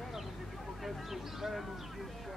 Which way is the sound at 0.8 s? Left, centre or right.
Centre.